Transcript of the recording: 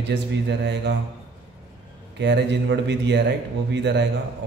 Wages भी इधर आएगा, कैरेज इनवर्ड भी दिया है, राइट, वो भी इधर आएगा।